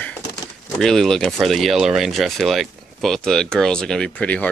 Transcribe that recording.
Really looking for the Yellow Ranger. I feel like both the girls are going to be pretty hard.